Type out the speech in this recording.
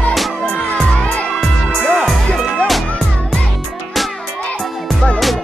Ya, ya. Baila, baila.